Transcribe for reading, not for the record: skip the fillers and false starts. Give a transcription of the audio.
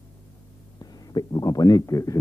Oui, vous comprenez que je